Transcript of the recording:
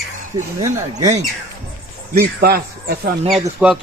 Se pelo menos alguém limpasse essa merda escola.